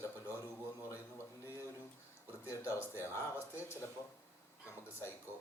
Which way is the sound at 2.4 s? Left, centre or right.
Left.